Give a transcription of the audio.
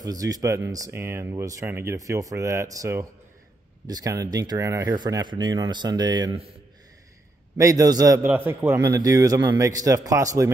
With Dzus buttons and was trying to get a feel for that, so just kind of dinked around out here for an afternoon on a Sunday and made those up. But I think what I'm going to do is I'm going to make stuff, possibly